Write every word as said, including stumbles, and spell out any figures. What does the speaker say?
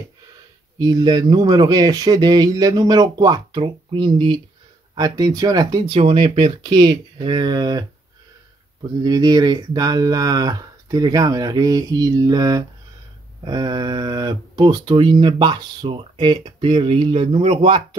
Il numero che esce ed è il numero quattro, quindi attenzione, attenzione, perché eh, potete vedere dalla telecamera che il eh, posto in basso è per il numero quattro.